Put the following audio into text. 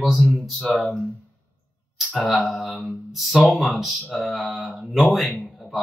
Wasn't so much knowing about.